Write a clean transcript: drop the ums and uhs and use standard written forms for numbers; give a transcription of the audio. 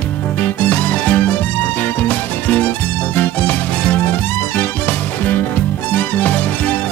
(no speech)